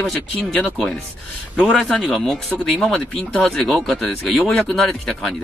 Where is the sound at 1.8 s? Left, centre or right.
Centre.